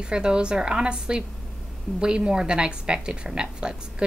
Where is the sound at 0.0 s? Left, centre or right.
Centre.